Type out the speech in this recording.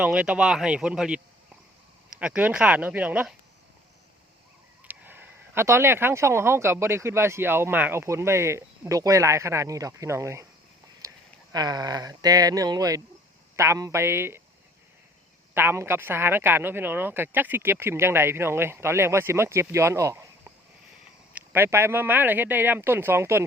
น้องเอ้ยแต่ว่าให้ผลผลิต เกินคาดเนาะพี่น้องเนาะ ตอนแรกทั้งช่องเฮาก็บ่ได้คิดว่าสิเอาหมากเอาผลไว้ดกไว้หลายขนาดนี้ดอกพี่น้องเอ้ย แต่เนื่องด้วย ตามไป ตามกับสถานการณ์เนาะพี่น้องเนาะก็จักสิเก็บถิ่มจังใดพี่น้องเอ้ยตอนแรกว่าสิมาเก็บย้อนออก ไปไปมาๆแล้วเฮ็ดได้ย่ำต้นสองต้น